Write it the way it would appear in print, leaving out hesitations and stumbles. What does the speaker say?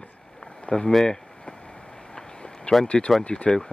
Of May 2022.